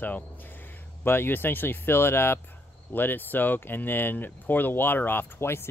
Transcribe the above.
But you essentially fill it up, let it soak, and then pour the water off twice a